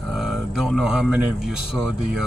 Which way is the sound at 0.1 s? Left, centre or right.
Centre.